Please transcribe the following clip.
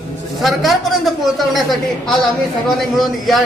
सरकारपर्यंत पोहोचवण्यासाठी आज आम्ही सर्वांनी मिळून या.